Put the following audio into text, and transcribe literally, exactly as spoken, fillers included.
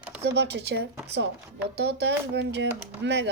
Zobaczycie co, bo to też będzie mega.